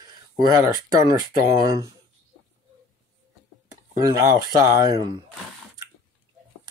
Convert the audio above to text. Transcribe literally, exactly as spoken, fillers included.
We had a thunderstorm outside, and